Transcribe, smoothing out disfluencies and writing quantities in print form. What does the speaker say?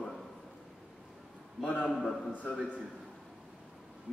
Modern but conservative.